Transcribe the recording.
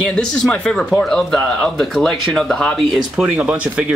Again, this is my favorite part of the collection of the hobby, is putting a bunch of figures